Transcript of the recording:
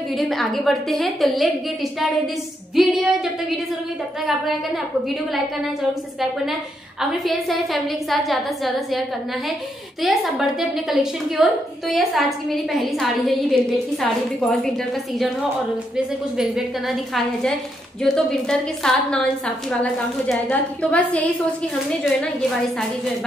Video में आगे बढ़ते हैं। तो let get start with this video. जब तक वीडियो शुरू हुई तब तक आपको क्या करना है, आपको वीडियो को लाइक करना है, चैनल को सब्सक्राइब करना है, अपने फ्रेंड्स है फैमिली के साथ ज्यादा से ज्यादा शेयर करना है। तो यस, अब बढ़ते हैं अपने कलेक्शन की ओर। तो यस, आज की मेरी पहली साड़ी है ये वेलवेट की साड़ी, because winter का सीजन हो और उसमें से कुछ वेलवेट का ना दिखाया जाए जो तो विंटर के साथ ना इंसाफी वाला काम हो जाएगा। तो बस यही सोच के हमने जो है ना ये वाली साड़ी जो है।